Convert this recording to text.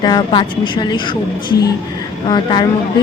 পাঁচমিশালি সবজি, তার মধ্যে।